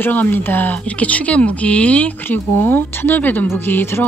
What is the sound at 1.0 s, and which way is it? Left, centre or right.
A woman's voice, left.